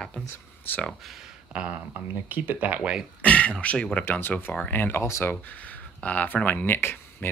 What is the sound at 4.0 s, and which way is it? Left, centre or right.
Speech, left.